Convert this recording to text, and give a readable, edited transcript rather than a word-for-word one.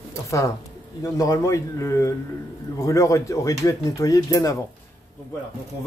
Enfin, normalement, le brûleur aurait dû être nettoyé bien avant. Donc voilà, donc on